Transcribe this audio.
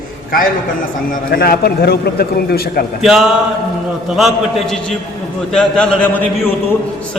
काय लोकांना सांगणार? त्यांना आपण घरं उपलब्ध करून देऊ शकाल का? त्या तलावपट्ट्याची जी त्या त्या लढ्यामध्ये मी होतो.